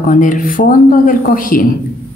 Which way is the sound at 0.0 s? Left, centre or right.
Left.